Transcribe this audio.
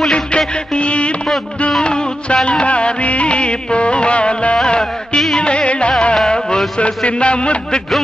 ఈ పొద్దు చల్లారి పోవాలా ఈ వేళ ఓ సోసిన ముద్దు.